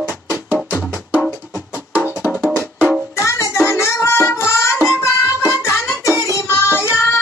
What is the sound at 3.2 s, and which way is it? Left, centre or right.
Child singing, left.